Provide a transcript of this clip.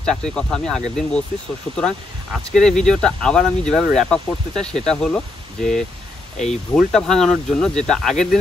চাকরির কথা আমি আগের দিন বলছি। সুতরাং আজকের এই ভিডিওটা আবার আমি যেভাবে র্যাপ আপ করতে চাই সেটা হলো যে এই ভুলটা ভাঙানোর জন্য, যেটা আগের দিন।